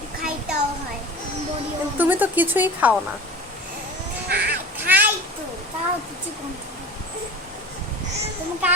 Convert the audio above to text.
খাইতেও হয়। কিন্তু তুমি তো কিছুই খাও না। খাই তো, তাও কিছু কম। তোমাকে।